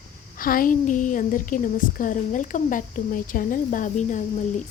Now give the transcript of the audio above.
Hi అండి, అందరికీ నమస్కారం. Welcome back to my channel Bobby Nagamalli.